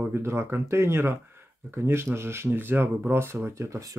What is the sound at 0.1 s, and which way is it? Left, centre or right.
Speech, right.